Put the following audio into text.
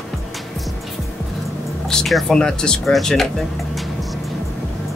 Just careful not to scratch anything.